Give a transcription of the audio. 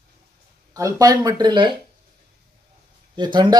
Alpine material है, ये ठंडा।